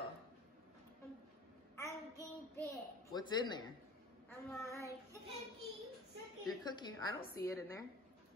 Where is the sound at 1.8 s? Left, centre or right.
Centre.